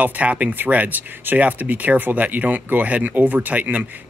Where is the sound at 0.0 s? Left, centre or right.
Right.